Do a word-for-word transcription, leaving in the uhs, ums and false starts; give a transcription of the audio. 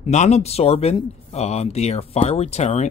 Non-absorbent, um, they are fire retardant.